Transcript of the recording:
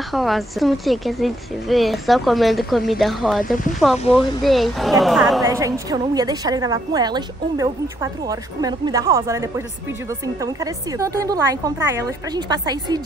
Rosa. Não sei que a gente se vê só comendo comida rosa. Por favor, deixe. E é claro, né, gente, que eu não ia deixar de gravar com elas o meu 24 horas comendo comida rosa, né? Depois desse pedido assim tão encarecido. Então eu tô indo lá encontrar elas pra gente passar esse